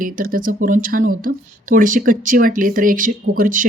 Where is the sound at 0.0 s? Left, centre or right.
Right.